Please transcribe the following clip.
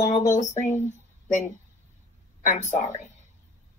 All those things, then I'm sorry.